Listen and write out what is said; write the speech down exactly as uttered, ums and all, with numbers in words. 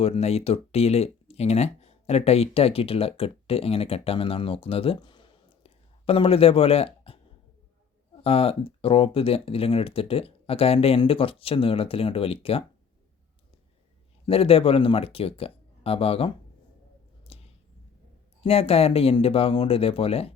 വരുന്ന ഈ തൊട്ടിയിൽ എങ്ങനെ നല്ല ടൈറ്റാക്കിയിട്ടുള്ള കെട്ട് എങ്ങനെ കെട്ടാമെന്നാണ് നോക്കുന്നത്. അപ്പോൾ നമ്മൾ ഇതേപോലെ ആ റോപ്പ് ഇത് ഇതിലിങ്ങനെ എടുത്തിട്ട് ആ കയറിന്റെ എൻഡ് കുറച്ച് നീളത്തിൽ ഇങ്ങോട്ട് വലിക്കുക. എന്നിട്ട് ഇതേപോലെ ഒന്ന് മടക്കി വെക്കുക ആ ഭാഗം. ഇനി ആ കയറിന്റെ എൻഡ് ഭാഗം കൊണ്ട് ഇതേപോലെ.